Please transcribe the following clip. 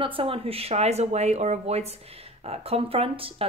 Not someone who shies away or avoids confront.